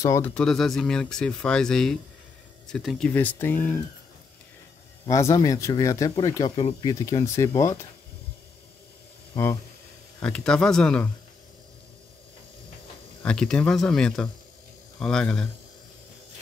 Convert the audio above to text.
Solda todas as emendas que você faz aí, você tem que ver se tem vazamento. Deixa eu ver até por aqui, ó, pelo pito aqui onde você bota. Ó, aqui tá vazando, ó. Aqui tem vazamento, ó. Ó lá, galera.